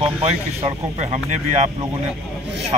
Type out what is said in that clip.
बम्बई की सड़कों पे हमने भी आप लोगों ने।